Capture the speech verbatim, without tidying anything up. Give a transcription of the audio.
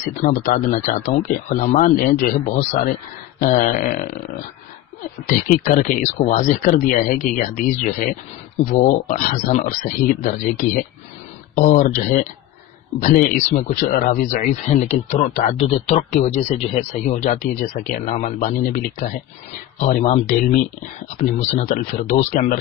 इतना बता देना चाहता हूँ कि उलमा ने जो है बहुत सारे तहकीक करके इसको वाज़ेह कर दिया है कि यह हदीस जो है वो हसन और सही दर्जे की है, और जो है भले इसमें कुछ रावी ज़ईफ़ हैं लेकिन तअद्दुद तुरुक़ की वजह से जो है सही हो जाती है, जैसा कि अल्लामा अल्बानी ने भी लिखा है और इमाम देलमी अपनी मुसनद अल-फिरदौस के अंदर।